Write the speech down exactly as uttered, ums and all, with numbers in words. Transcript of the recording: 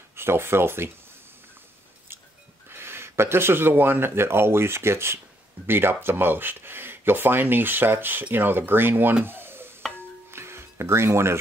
Still filthy. But this is the one that always gets beat up the most. You'll find these sets, you know, the green one, the green one is